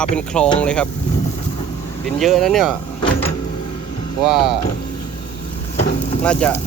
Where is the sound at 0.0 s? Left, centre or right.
Centre.